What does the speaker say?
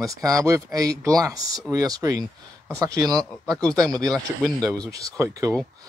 This car with a glass rear screen. That's actually that goes down with the electric windows, which is quite cool.